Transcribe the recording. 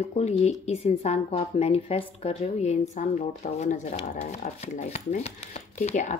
बिल्कुल ये इस इंसान को आप मैनिफेस्ट कर रहे हो, ये इंसान लौटता हुआ नजर आ रहा है आपकी लाइफ में, ठीक है।